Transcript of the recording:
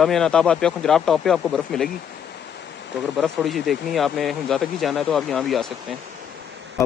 में अताबाद पे, खुंजराब टॉप पे आपको बर्फ़ मिलेगी। तो अगर बर्फ़ थोड़ी सी देखनी है आपने, हुंजा तक ही जाना है तो आप यहाँ भी आ सकते हैं।